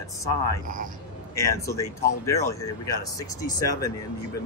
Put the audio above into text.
Side. And so they told Daryl, hey, we got a 67 in. You've been